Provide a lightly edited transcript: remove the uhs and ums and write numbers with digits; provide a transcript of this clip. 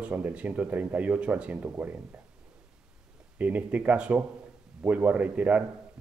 Son del 138 al 140. En este caso, vuelvo a reiterar,